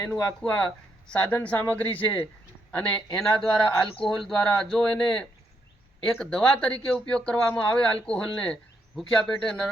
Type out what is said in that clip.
એનું આખું આ સાધન સામગ્રી છે અને એના દ્વારા આલ્કોહોલ દ્વારા જો એને એક દવા તરીકે ઉપયોગ કરવામાં આવે આલ્કોહોલને ભૂખ્યા પેટે.